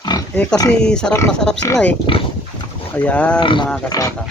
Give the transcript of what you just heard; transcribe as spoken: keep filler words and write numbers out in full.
Eh kasi sarap na sarap sila eh. Ayan mga kasaka.